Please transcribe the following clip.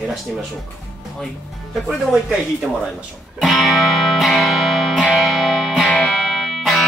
減らしてみましょうか。はい。じゃあこれでもう一回弾いてもらいましょう。